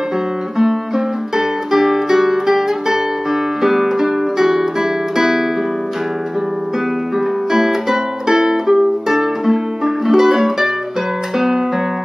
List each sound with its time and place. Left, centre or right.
0.6 s music: centre
7.5 s music: centre